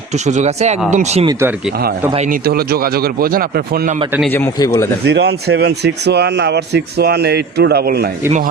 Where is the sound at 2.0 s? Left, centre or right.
Right.